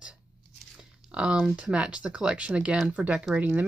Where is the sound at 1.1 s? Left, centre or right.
Centre.